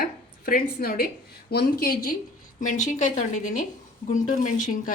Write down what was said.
Friends ನೋಡಿ, 1 kg ಮೆಣಸಿನ್ಕಾಯಿ ತೊಗೊಂಡಿದ್ದೀನಿ, ಗುಂಟೂರು ಮೆಣಸಿನ್ಕಾಯಿ.